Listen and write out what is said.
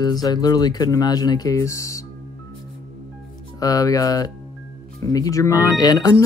I literally couldn't imagine a case. We got Megidramon and